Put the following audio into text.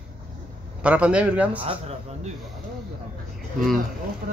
Parapanda ham yurganmisiz? Ha, parapanda yuradi.